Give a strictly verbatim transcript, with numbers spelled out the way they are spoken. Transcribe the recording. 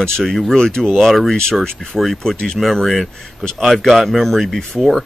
So you really do a lot of research before you put these memory in, because I've got memory before.